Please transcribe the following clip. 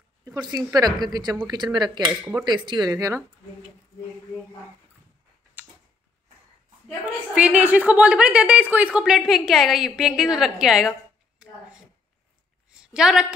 इसको सिंक पे रख के किचन, वो किचन में रख के आए इसको, बहुत टेस्टी हो रहे थे ना। फिनिश इसको बोल दे, दे दे इसको, इसको प्लेट फेंक के आएगा, ये फेंक के रख के आएगा, जा रख।